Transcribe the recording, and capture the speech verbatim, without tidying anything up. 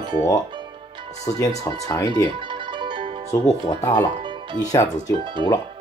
火，时间炒长一点，如果火大了，一下子就糊了。